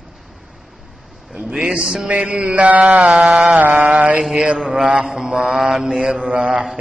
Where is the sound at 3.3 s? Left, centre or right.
Right.